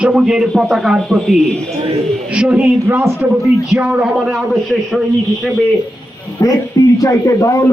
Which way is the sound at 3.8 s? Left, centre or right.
Right.